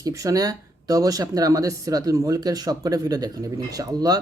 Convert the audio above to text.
ডিসক্রিপশনে। তো অবশ্যই আপনারা আমাদের সূরাতুল মুলকের সবকটা ভিডিও দেখে নেবেন ইনশাআল্লাহ।